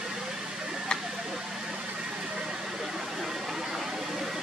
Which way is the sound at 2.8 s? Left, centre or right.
Centre.